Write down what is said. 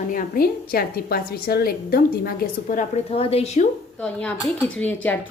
અને આપણે 4થી 5 વિસલ એકદમ ધીમા ગેસ ઉપર આપણે થવા દઈશું. તો અહીંયા આપણી ખીચડી 4થી